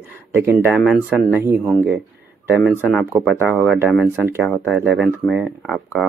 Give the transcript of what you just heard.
लेकिन डायमेंशन नहीं होंगे। डायमेंशन आपको पता होगा, डायमेंशन क्या होता है, 11th में आपका।